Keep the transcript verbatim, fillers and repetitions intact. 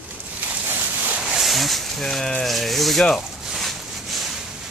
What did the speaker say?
Okay, here we go.